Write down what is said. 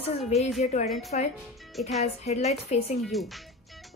This is way easier to identify. It has headlights facing you.